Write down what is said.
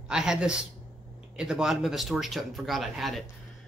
I had this at the bottom of a storage tote and forgot I had it.